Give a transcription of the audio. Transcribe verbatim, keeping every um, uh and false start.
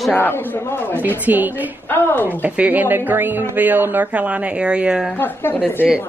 Shop boutique. Oh, if you're in the Greenville, North Carolina area, what is it?